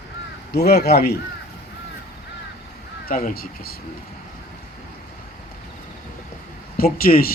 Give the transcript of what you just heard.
누가 감히 짝을 지켰습니까? 독재의.